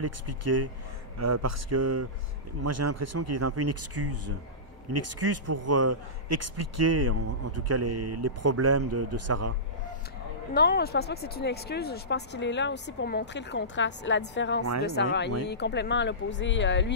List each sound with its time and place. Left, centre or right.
0.0 s a man's voice: right
10.5 s speech: left